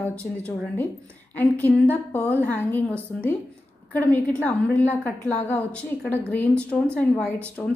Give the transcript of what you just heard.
వచ్చింది చూడండి. అండ్ కింద పర్ల్ హ్యాంగింగ్ వస్తుంది. ఇక్కడ మీకు ఇట్లా అంబ్రిల్లా కట్ లాగా వచ్చి ఇక్కడ green stones and white stones.